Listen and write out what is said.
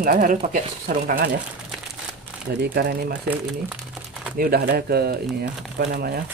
Sebenarnya harus pakai sarung tangan ya. Jadi karena ini masih ini udah ada ke ini ya, apa namanya?